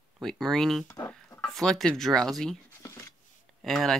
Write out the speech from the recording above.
Wait, Mareanie, Reflective Drowzee, and I